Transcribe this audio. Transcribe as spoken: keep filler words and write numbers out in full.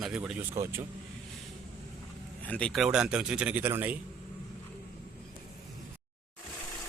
అవి కూడా చూసుకోవచ్చు. అంతే, ఇక్కడ కూడా అంతే చిన్న చిన్న గీతలు ఉన్నాయి.